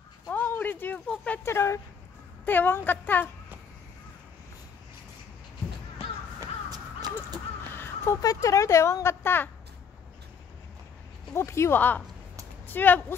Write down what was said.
우리 지우 포페트롤 대원 같아. 포페트롤 대원 같아. 뭐 비 와. 지우야, 옷.